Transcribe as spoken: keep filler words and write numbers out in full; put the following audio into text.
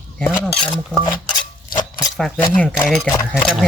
เดี๋ยวเราตำก็ ผักฝากเรื่องแห้งไก่ได้จ้ะค่ะกับ